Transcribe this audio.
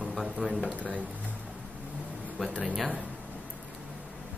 Kompartemen baterainya.